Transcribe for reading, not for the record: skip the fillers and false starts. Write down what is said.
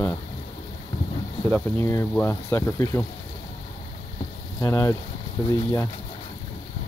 Set up a new sacrificial anode for the